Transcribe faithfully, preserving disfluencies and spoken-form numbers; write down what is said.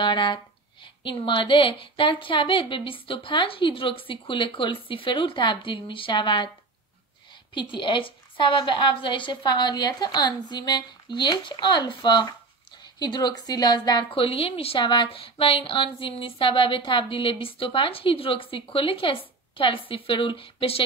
دارد. این ماده در کبد به بیست و پنج هیدروکسی کولکلسیفرول تبدیل می شود. پی تی اچ سبب افزایش فعالیت آنزیم یک آلفا هیدروکسیلاز در کلیه می شود و این آنزیم نیز سبب تبدیل بیست و پنج هیدروکسی کولکلسیفرول به.